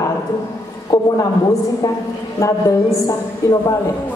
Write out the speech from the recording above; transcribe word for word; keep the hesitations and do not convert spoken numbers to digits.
Teatro, como na música, na dança e no balé.